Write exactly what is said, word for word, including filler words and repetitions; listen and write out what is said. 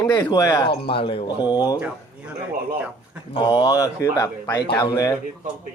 ได้ถ้วยอ่ะ รอบมาเร็ว โอ้โห อ๋อก็คือแบบไปจำเลย ต้องตี